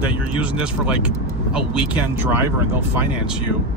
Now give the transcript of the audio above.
That you're using this for like a weekend driver and they'll finance you.